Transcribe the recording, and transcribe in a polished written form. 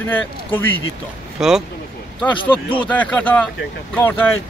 E Covidit to. Po. Tash thot duhet ajo karta e.